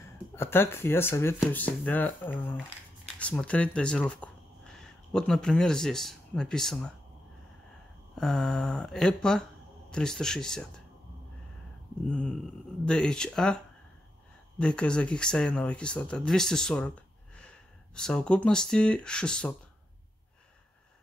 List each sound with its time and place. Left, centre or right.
0.4 s speech: centre
8.2 s speech: centre
12.1 s speech: centre
14.6 s speech: centre